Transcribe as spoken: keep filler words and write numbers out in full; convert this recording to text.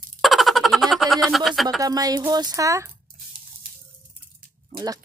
Ingat ka dyan, boss. Baka may hose, ha? Ang laki.